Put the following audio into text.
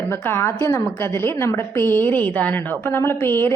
നമുക്ക് ആദ്യം നമുക്കതിൽ നമ്മുടെ പേര് എഴുതാനുണ്ടാവും. അപ്പോൾ നമ്മൾ പേര്